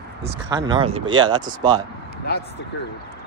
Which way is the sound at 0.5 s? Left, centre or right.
Centre.